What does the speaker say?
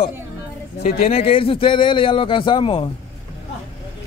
Si tiene que irse usted, él, ya lo alcanzamos.